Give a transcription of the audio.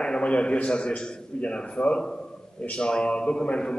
Én a Magyar Hírszerzést figyelem föl, és a dokumentum.